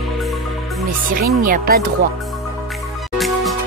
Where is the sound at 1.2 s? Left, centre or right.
Right.